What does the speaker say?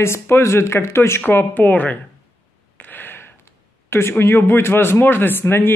Использует как точку опоры. То есть у нее будет возможность на ней.